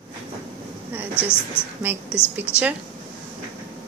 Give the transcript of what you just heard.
I just make this picture.